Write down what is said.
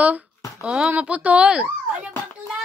Oh, maputol. Ano bakla?